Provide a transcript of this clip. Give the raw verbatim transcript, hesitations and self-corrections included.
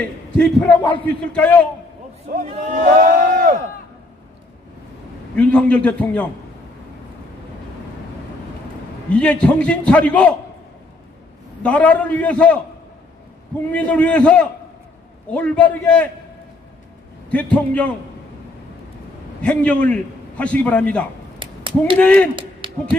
대표라고 할 수 있을까요? 없습니다. 윤석열 대통령, 이제 정신 차리고 나라를 위해서, 국민을 위해서 올바르게 대통령 행정을 하시기 바랍니다. 국민의힘 국회.